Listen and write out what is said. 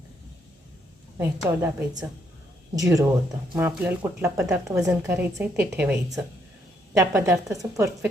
ह्याच्यावर दाबायचं, झिरो होतं. मग आपल्याला कुठला पदार्थ वजन करायचं आहे ते ठेवायचं. त्या पदार्थाचं परफेक्ट.